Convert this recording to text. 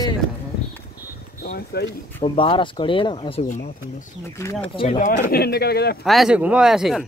सही। वो बारस कड़े है ना, ऐसे घुमाओ थोड़ा सा। चलो। ऐसे घुमाओ ऐसे।